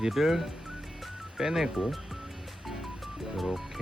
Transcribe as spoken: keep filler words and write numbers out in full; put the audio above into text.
를 빼내고 이렇게.